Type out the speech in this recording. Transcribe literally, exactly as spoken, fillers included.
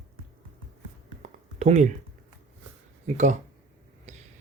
동일. 그러니까.